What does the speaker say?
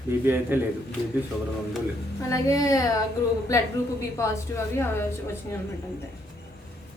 BP అయితే లేదు, BP sugar రెండు లేవు. అలాగే blood group B positive అవి వచ్చినాయి అనమాట, అంతే.